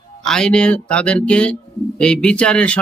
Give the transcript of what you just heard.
আইনে তাদেরকে এই বিচারের।